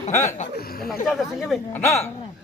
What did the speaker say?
என் அஞ்சாத சிங்கமே. அண்ணா.